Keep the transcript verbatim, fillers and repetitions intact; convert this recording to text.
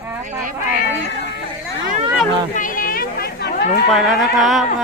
ลงไปแล้วนะครับ